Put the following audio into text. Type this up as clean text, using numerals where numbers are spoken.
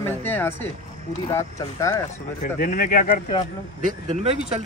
मिलते हैं यहाँ से, पूरी रात चलता है सुबह तक। फिर दिन में क्या करते हो आप लोग? दिन में भी चलता।